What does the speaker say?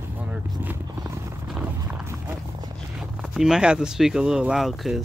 On our You might have to speak a little loud because.